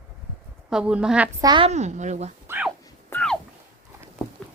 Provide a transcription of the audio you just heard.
พ่อบุญมาหับซ้ำบ่รู้ว่า